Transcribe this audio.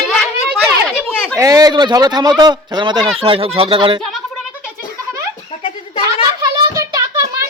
এই তোমরা ঝগড়া থামাও তো, ছাতার মাথায় সবসময় সব ঝগড়া করে। জামা কাপড় আমাকে কেচে দিতে হবে। কেচে দিতে হবে না? টাকা ফেলো আগে, টাকা।